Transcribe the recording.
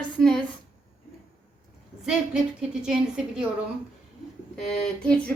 Zevkle tüketeceğinizi biliyorum. Tecrübe.